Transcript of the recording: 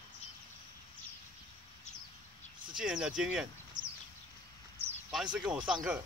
17年的经验，凡是跟我上课。